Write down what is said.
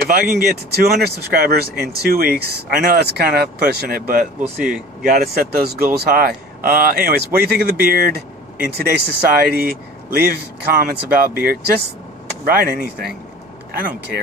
If I can get to 200 subscribers in 2 weeks, I know that's kind of pushing it, but we'll see. You got to set those goals high. Anyways, what do you think of the beard in today's society? Leave comments about beard. Just write anything. I don't care.